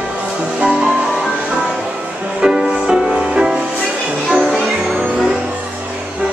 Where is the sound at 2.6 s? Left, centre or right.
Centre.